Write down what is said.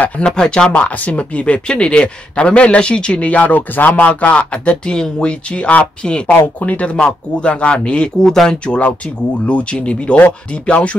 နှစ်ဖက်ကြားမှာအဆင်မပြေပဲဖြစ်နေတယ်။ဒါပေမဲ့လက်ရှိခြေနေရတော့ကစားသမားကအသားတင်ငွေကြေးအားဖြင့်ပေါင်9.9သန်းကနေ9သန်းကျော်လောက်ထိကိုလိုချင်နေပြီးတော့ဒီပြောင်းရွှေ့